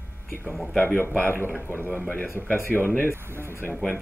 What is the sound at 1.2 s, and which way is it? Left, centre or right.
Speech, left.